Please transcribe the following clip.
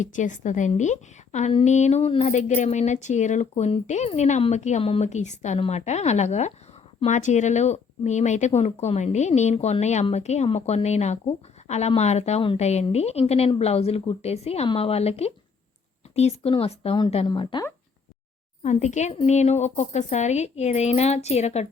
ఇచ్చేస్తుందండి. నేను నా దగ్గర ఏమైనా చీరలు కొంటే నేను అమ్మకి అమ్మమ్మకి ఇస్తాను అనమాట. అలాగా మా చీరలు మేమైతే కొనుక్కోమండి. నేను కొన్నవి అమ్మకి, అమ్మ కొన్నవి నాకు, అలా మారుతూ ఉంటాయండి. ఇంకా నేను బ్లౌజులు కుట్టేసి అమ్మ వాళ్ళకి తీసుకుని వస్తూ ఉంటాను అనమాట. అందుకే నేను ఒక్కొక్కసారి ఏదైనా చీర.